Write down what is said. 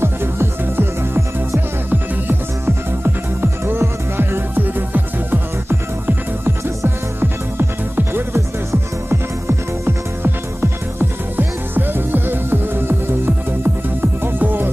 The music to the 10, yes. Oh, direct to the maximum. To sound with the business. It's of course.